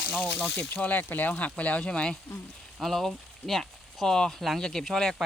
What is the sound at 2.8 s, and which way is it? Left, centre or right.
Speech, centre.